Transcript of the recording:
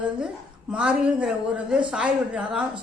வந்து மாரியூருங்கிற ஊர் வந்து சாயல்குடி.